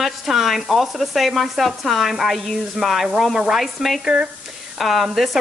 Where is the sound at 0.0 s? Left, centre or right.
Centre.